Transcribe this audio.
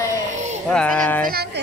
Bye.